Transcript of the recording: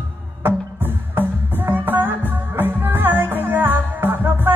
ได้ปั๊บก็เลยขยับเข้าไป